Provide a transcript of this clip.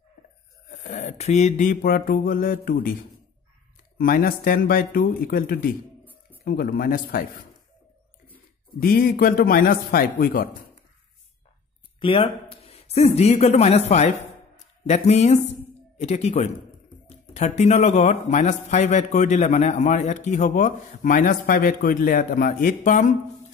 Three ডিৰ পৰা two গ'লে two d, minus 10 by two equal to d. কি ক'লোঁ? Minus five. D equal to minus five we got. Clear? Since d equal to minus five, that means এতিয়া কি কৰিম? 13ৰ লগত minus five add কৰি দিলে মানে আমাৰ ইয়াত কি হ'ব? Minus five add কৰি দিলে ইয়াত আমাৰ এইট পাম।